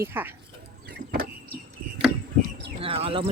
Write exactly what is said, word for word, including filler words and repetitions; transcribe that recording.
ค่ะ เรามา